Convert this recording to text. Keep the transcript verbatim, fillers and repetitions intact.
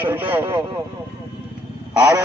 ఆరో.